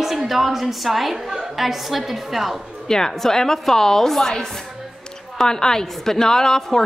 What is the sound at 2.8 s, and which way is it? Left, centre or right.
A woman's voice, centre.